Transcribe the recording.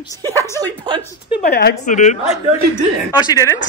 She actually punched him by accident. I know she didn't. Oh, she didn't?